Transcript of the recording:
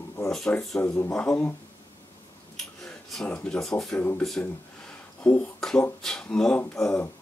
Oder Strikester so machen, dass man das mit der Software so ein bisschen hochklockt, ne?